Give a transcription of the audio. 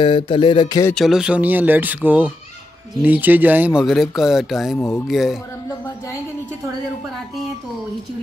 तले रखे। चलो सोनिया, let's go, नीचे जाएं, मगरिब का टाइम हो गया है। और हम लोग जाएंगे नीचे, थोड़ी देर ऊपर आते हैं तो ये।